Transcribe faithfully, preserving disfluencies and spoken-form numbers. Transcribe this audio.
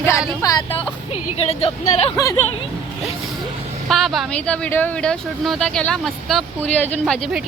गादी पाहता इकडे झोपणार आहोत आम्ही. पहा बा, मी तर video video shoot नव्हता केला. मस्त पुरी अजून भाजी भेटली.